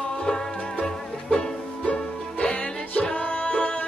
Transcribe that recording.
And it shines.